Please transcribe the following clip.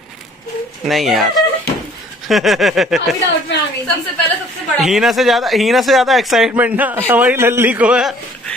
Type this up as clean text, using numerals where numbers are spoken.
नहीं यार। सबसे पहले सबसे बड़ा हीना से ज्यादा एक्साइटमेंट ना हमारी लल्ली को है।